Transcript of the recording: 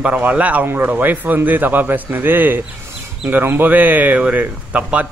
பரவாயில்ல, அவங்களோட ஒய்ஃப் வந்து தப்பாக பேசினது இங்கே ரொம்பவே ஒரு தப்பாக.